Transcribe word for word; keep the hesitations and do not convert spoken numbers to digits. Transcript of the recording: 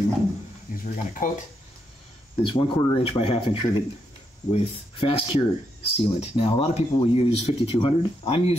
Is we're gonna coat this one quarter inch by half inch rivet with fast cure sealant. Now, a lot of people will use fifty-two hundred. I'm using